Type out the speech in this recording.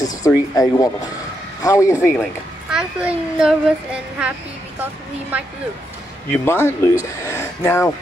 Is 3A1. How are you feeling? I'm feeling nervous and happy because we might lose. You might lose. Now,